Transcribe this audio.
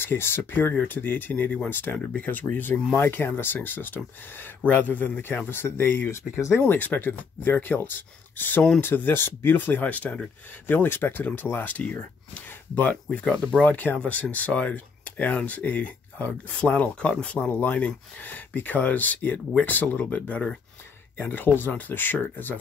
Case superior to the 1881 standard because we're using my canvassing system rather than the canvas that they use, because they only expected their kilts sewn to this beautifully high standard. They only expected them to last a year. But we've got the broad canvas inside and a flannel, cotton flannel lining, because it wicks a little bit better and it holds onto the shirt, as I've